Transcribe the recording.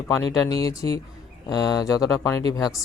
পানিটা নিয়েছি, যতটা পানিটি ভ্যাকসিন।